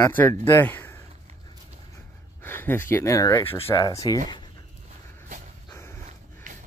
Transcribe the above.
Out there today, just getting in her exercise here.